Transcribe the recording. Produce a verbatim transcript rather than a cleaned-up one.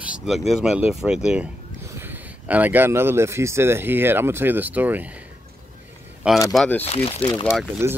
Look, there's my Lyft right there. And I got another Lyft. He said that he had, I'm gonna tell you the story. Uh, and I bought this huge thing of vodka. This